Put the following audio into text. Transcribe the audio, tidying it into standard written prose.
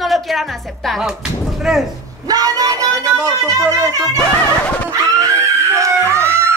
No lo quieran aceptar. Mau, 3. No, no, no, no, Venga, Mau, tú puedes, tú puedes, tú puedes, tú puedes. ¡No!